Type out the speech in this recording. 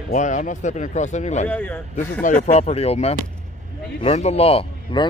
Why? I'm not stepping across any line. Yeah, you are. This is not your property, old man. Learn the law. Learn.